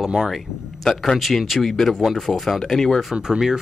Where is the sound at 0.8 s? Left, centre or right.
Centre.